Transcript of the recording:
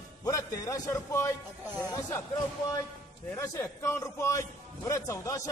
पुरे 1300 रुपये, 1311 रुपये, 1351 रुपये, पुरे 1400.